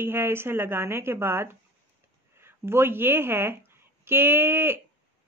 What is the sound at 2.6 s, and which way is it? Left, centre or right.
A woman's voice, right.